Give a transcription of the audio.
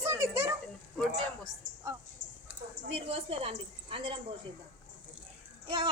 మీరు పోస్తారండి, అందరం పోసేద్దాం.